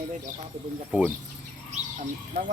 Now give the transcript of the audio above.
เลย เดี๋ยวพาไปเบิ่งกัน ปูน อันรางวัล